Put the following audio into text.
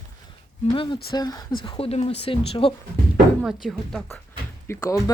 Ми оце заходимо з іншого. Ой, мать його так. Віка.